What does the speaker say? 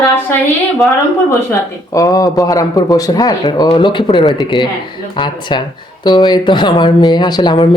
রাজশাহী, বহরমপুর, বসুয়াতে। ও, বহরমপুর বসুরহাট, ও লক্ষ্মীপুরের ওইদিকে। হ্যাঁ, আচ্ছা, তো এই তো আমার মেয়ে, আসলে আমার মেয়ে।